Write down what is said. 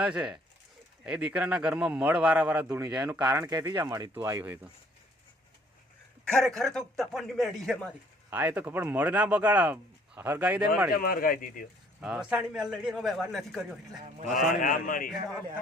છે એ દીકરાના ઘરમાં મળ વારા વારા ધૂણી જાય, એનું કારણ કહેતી જા માડી, તું આવી હોય તો. ખરેખર તો તપનની મેળી છે મારી. હા, એ તો પણ મળ ના બગાડા, હરગાઈ દે ને માડી. માર ગાઈ દીધી. હા. મસાણી મેલડીનો વ્યવહાર નથી કર્યો એટલે. મસાણી. હા, મારી.